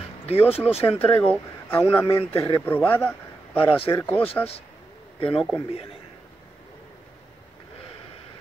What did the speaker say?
Dios los entregó a una mente reprobada para hacer cosas que no convienen.